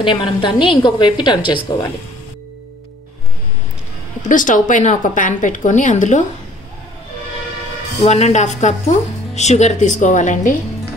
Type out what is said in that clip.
మనం దాన్ని ఇంకొక వైపుకి టర్న్ చేసుకోవాలి. ఇప్పుడు స్టవ్ పైన ఒక ప్యాన్ పెట్టుకొని అందులో 1.5 కప్పు షుగర్ తీసుకోవాలండి.